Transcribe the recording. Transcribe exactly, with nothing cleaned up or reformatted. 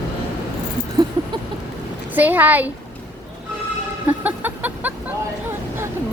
Say hi.